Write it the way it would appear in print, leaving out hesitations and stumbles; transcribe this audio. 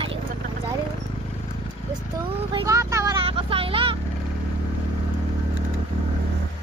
झऱ्यो कस्तो। कताबाट आएको साइला?